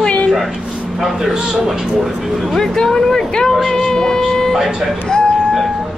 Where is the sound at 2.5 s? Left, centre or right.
Centre.